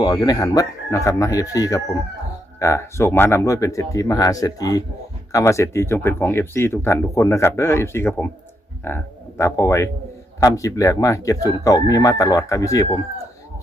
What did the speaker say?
เอาอยู่ในหันหมดนะครับนะ FC ครับผม โศกมานำด้วยเป็นเศรษฐีมหาเศรษฐีคำว่าเศรษฐีจงเป็นของ FC ทุกท่านทุกคนนะครับเด้อ FC ครับผม ตาพอไว้ทำคลิปแหลกมา709มีมาตลอดครับ FC ผม